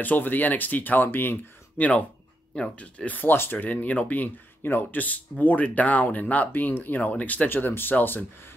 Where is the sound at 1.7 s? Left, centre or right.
Left.